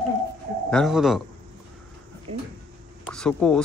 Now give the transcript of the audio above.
なるほど。そこを。